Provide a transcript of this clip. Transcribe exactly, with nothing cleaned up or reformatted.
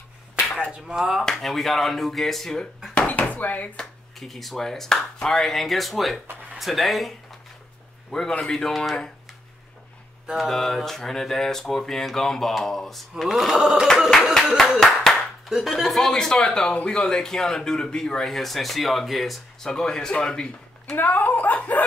Got Jamal. And we got our new guest here, Kiki Swags. Kiki Swags. All right, and guess what? Today, we're gonna be doing the, the Trinidad Scorpion Gumballs. Before we start though, we gonna let Kiana do the beat right here since she our guest. So go ahead and start a beat. No, I'm not.